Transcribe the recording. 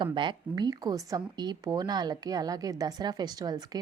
Come back. మీకోసం ఈ బోనాలకి అలాగే దసరా ఫెస్టివల్స్కి.